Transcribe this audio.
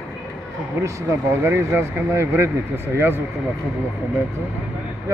Футболистите на България излязоха най-вредни. Те са язвата на футбола в момента.